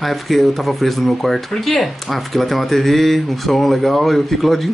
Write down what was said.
Ah, é porque eu tava preso no meu quarto. Por quê? Ah, porque lá tem uma TV, um som legal, eu fico lá o dia